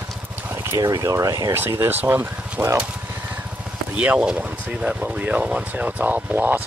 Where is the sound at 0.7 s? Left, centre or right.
Right.